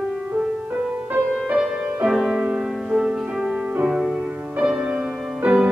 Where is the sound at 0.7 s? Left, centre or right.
Centre.